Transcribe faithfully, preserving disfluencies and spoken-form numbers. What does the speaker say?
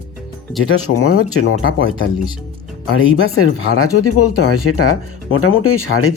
যেটা সময় হচ্ছে নটা পঁয়তাল্লিশ। আর এই বাসের ভাড়া যদি বলতে হয়, সেটা মোটামুটি ওই সাড়ে।